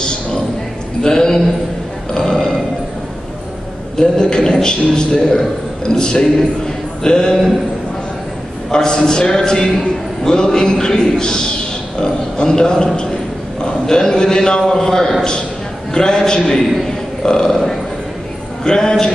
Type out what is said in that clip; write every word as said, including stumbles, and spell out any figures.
Um, then, uh, then the connection is there, and the same. Then our sincerity will increase, uh, undoubtedly. Uh, then within our heart, gradually, uh, gradually.